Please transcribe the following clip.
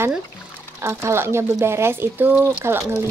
Kalau beberes itu kalau.